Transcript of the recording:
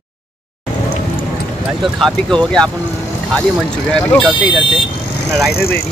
भाई तो खा पी के हो गया, अपन खा लिए मंचूरियन, अभी निकलते इधर से। अपना राइडर भी।